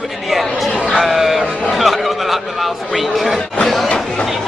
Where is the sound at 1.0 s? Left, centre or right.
Centre.